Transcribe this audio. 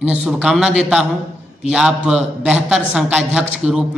इन्हें शुभकामना देता हूं कि आप बेहतर संकायाध्यक्ष के रूप।